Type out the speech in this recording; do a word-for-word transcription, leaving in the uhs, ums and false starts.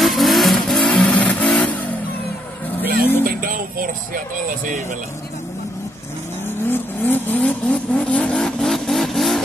Kyllä on muuten downforcea tolla siivellä.